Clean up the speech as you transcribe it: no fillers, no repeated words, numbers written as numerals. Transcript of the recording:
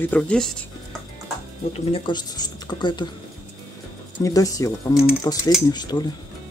Литров 10. Вот у меня, кажется, что-то какая-то не досела, по-моему, последняя, что ли.